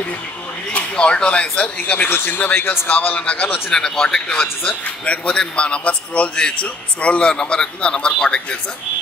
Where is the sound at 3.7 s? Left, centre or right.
Centre.